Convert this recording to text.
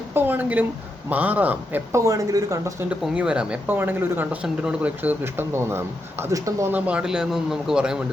എപ്പോൾ വേണമെങ്കിലും മാറാം, എപ്പോൾ വേണമെങ്കിലും ഒരു കണ്ടസ്റ്റൻറ്റ് പൊങ്ങി വരാം, എപ്പോൾ വേണമെങ്കിലും ഒരു കണ്ടസ്റ്റൻറ്റിനോട് പ്രേക്ഷകർക്ക് ഇഷ്ടം തോന്നാം. അത് ഇഷ്ടം തോന്നാൻ പാടില്ല എന്നൊന്നും നമുക്ക് പറയാൻ വേണ്ടി.